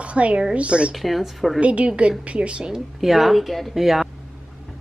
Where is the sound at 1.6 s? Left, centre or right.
Right.